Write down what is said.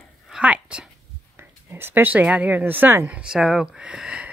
Hot, especially out here in the sun. So.